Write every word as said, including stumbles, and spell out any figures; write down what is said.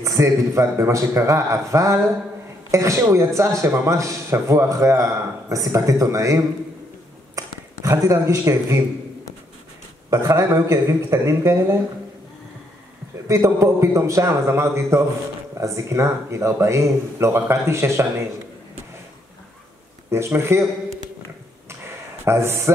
זה בלבד במה שקרה, אבל איכשהו יצא שממש שבוע אחרי המסיבת עיתונאים, התחלתי להרגיש כאבים. בהתחלה הם היו כאבים קטנים כאלה, פתאום פה, פתאום שם, אז אמרתי, טוב, הזקנה, גיל ארבעים, לא רקדתי שש שנים, יש מחיר. אז...